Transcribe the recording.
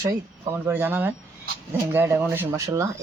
অবশ্যই কমেন্ট করে জানাবেন। দেখেন গাড়িটা কন্ডিশন মাশাআল্লাহ।